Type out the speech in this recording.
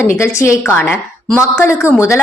நிகழ்ச்சியை காண மக்களுக்கு.